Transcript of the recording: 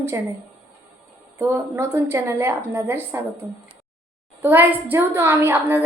Channel. তো নতুন চ্যানেলে আপনাদের স্বাগতম। তো গাইস, যেহেতু আমি আপনাদের